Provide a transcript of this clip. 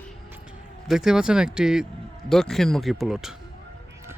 দেখতে পাচ্ছেন একটি দক্ষিণমুখী প্লট।